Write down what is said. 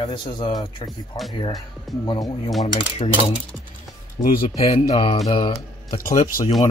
This is a tricky part here. You want to make sure you don't lose a pin, the clip, so you want